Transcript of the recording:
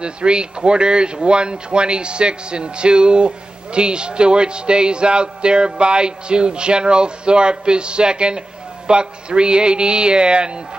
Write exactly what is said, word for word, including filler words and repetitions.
The three quarters, one twenty-six and two. T. Stewart stays out there by two. General Thorpe is second. Buck three eighty and.